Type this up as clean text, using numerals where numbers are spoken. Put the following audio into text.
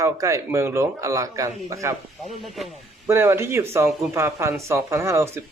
เข้าใกล้เมืองหลวงอารากันนะครับ เมื่อในวันที่ 22 กุมภาพันธ์ 2569